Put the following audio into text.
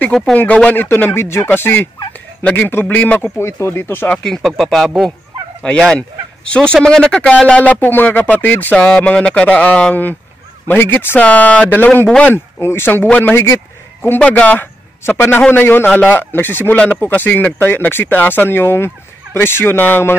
Ko pong gawan ito ng video kasi naging problema ko po ito dito sa aking pagpapabo. Ayan. So sa mga nakakaalala po mga kapatid, sa mga nakaraang mahigit sa 2 buwan o isang buwan mahigit, kumbaga sa panahon na yon ala, nagsisimula na po kasing nagsitaasan yung presyo ng mga